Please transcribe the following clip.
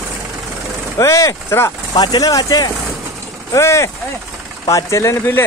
ओए चला पाचे ले पाचे, ओए पाचे लेने फिर।